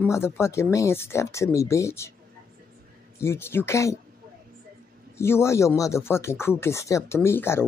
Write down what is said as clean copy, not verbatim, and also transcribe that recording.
Motherfucking man, step to me, bitch. You can't. You or your motherfucking crew can step to me. You got a